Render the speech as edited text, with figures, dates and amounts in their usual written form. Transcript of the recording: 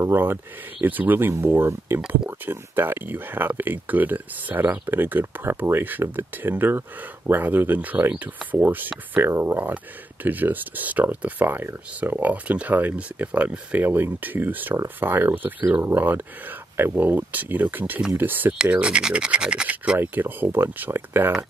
Rod, it's really more important that you have a good setup and a good preparation of the tinder rather than trying to force your ferro rod to just start the fire. So oftentimes if I'm failing to start a fire with a ferro rod, I won't, continue to sit there and, try to strike it a whole bunch like that.